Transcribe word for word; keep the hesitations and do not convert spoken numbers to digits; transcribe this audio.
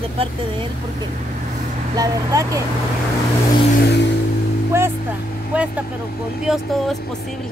De parte de él, porque la verdad que cuesta, cuesta, pero con Dios todo es posible.